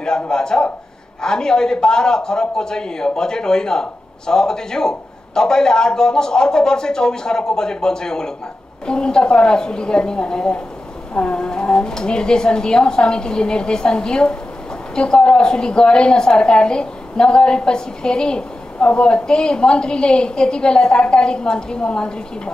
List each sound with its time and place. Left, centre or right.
0.0 s a woman's voice: centre